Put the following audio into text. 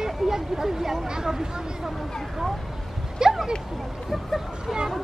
Jakby cię zjadł. Robisz samą muzyką? Ja mogę śpiewać.